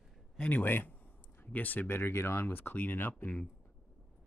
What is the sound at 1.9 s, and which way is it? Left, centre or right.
Speech, left.